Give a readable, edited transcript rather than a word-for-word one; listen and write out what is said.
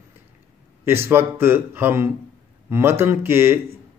इस वक्त हम मतन के।